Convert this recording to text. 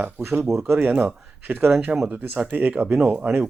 कुशल बोरकर यानं शेतकऱ्यांच्या मदतीसाठी एक अभिनव आणि.